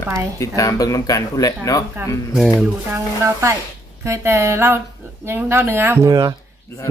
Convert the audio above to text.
ไป ติดตามเบิ่งนำกันພຸ້ນแหละเนาะ ตามกัน แม่น อยู่ทางลาวใต้เคยแต่ลาวยังลาวเหนือ เหนือ.